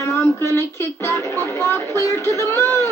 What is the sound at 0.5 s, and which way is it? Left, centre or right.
Speech, left.